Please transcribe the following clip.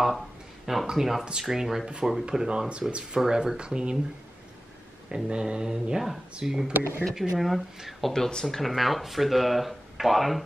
And I'll clean off the screen right before we put it on so it's forever clean. And then, yeah, so you can put your characters right on. I'll build some kind of mount for the bottom.